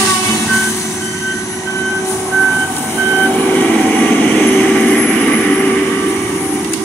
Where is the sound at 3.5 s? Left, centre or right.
Left.